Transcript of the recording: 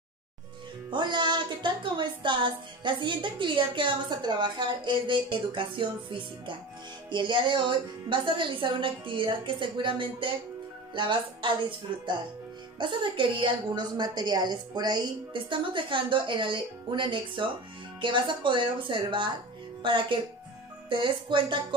Hola, ¿qué tal? ¿Cómo estás? La siguiente actividad que vamos a trabajar es de educación física. Y el día de hoy vas a realizar una actividad que seguramente la vas a disfrutar. Vas a requerir algunos materiales por ahí. Te estamos dejando en un anexo que vas a poder observar para que te des cuenta.